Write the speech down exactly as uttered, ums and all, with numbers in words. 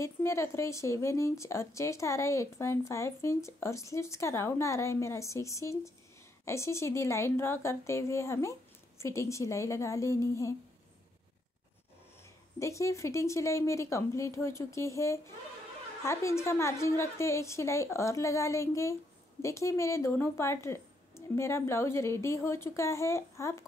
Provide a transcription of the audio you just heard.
में रख रही सेवन इंच और चेस्ट आ रहा है eight point five inch और स्लीव्स का राउंड आ रहा है मेरा सिक्स इंच। ऐसी सीधी लाइन ड्रॉ करते हुए हमें फिटिंग सिलाई लगा लेनी है। देखिए फिटिंग सिलाई मेरी कंप्लीट हो चुकी है। हाफ इंच का मार्जिन रखते हुए एक सिलाई और लगा लेंगे। देखिए मेरे दोनों पार्ट मेरा ब्लाउज रेडी हो चुका है। आपको।